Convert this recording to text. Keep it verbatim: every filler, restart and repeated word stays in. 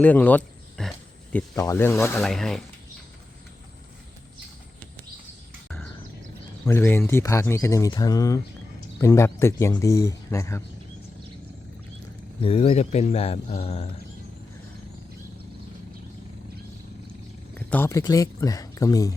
เรื่องรถนะติดต่อเรื่องรถอะไรให้ บริเวณที่พักนี่ก็จะมีทั้งเป็นแบบตึกอย่างดีนะครับ หรือก็จะเป็นแบบ กระต๊อบเล็กๆนะก็มี